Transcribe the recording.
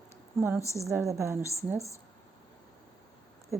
Umarım sizler de beğenirsiniz. Ve